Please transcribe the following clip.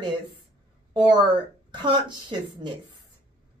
Or consciousness.